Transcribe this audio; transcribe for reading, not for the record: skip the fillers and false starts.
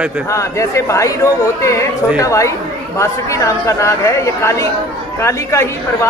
हाँ, जैसे भाई लोग होते हैं, छोटा भाई वासुकी नाम का नाग है, ये काली का ही परिवार।